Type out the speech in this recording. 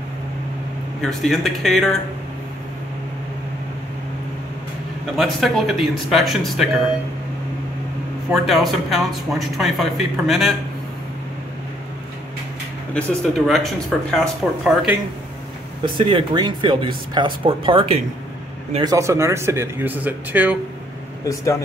Here's the indicator. And let's take a look at the inspection sticker. 4,000 pounds, 125 feet per minute. And this is the directions for passport parking. The city of Greenfield uses passport parking. And there's also another city that uses it too. It's down